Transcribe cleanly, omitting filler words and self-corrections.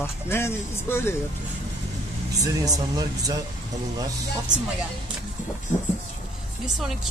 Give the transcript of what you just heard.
Yani biz böyle yapıyoruz. Güzel insanlar, güzel anılar. Optima gel. Bir sonraki.